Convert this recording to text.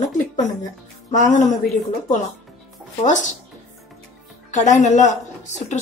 Click பண்ணுங்க. வாங்க நம்ம வீடியோக்குள்ளே போகலாம். ஃபர்ஸ்ட் கடாய் நல்லா சுற்று.